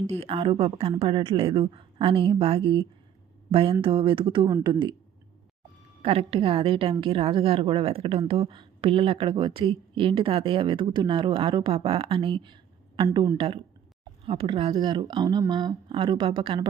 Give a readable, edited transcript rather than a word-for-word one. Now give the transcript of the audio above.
ఏంటి ఆరు పాప కనపడట్లేదు అని బాగి భయంతో వెతుకుతూ ఉంటుంది. కరెక్ట్గా అదే టైంకి రాజుగారు కూడా వెతకడంతో పిల్లలు అక్కడికి వచ్చి ఏంటి తాతయ్య వెతుకుతున్నారు ఆరు పాప అని అంటూ ఉంటారు. అప్పుడు రాజుగారు అవునమ్మా ఆరు పాప కనప.